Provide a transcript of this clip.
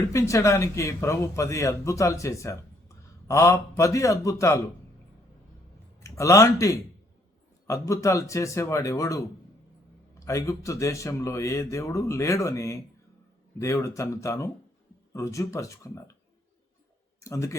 విడిపించడానికి ప్రభు 10 అద్భుతాలు చేశారు. ఆ 10 అద్భుతాలు, అలాంటి అద్భుతాలు చేసేవాడు ఎవడు? ఐగుప్తు దేశంలో ఏ దేవుడు లేడు అని దేవుడు తను తాను రుజువుపరుచుకున్నారు. అందుకే.